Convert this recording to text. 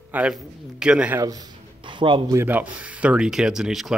I'm gonna have probably about 30 kids in each class.